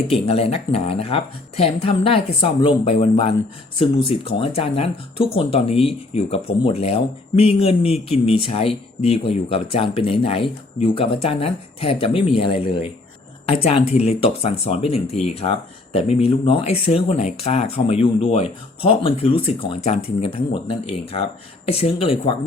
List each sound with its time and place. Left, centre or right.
0.1 s speech: left